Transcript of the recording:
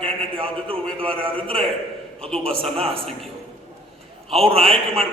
Candidate ಯಾವುದಿದ್ರು, ಉಮೇದುವಾರ ಯಾರಿದ್ರೆ ಅದು ಬಸಣ್ಣ ಆಸಂಗಿ ಅವರು. ಅವ್ರನ್ನ ಆಯ್ಕೆ ಮಾಡಿ.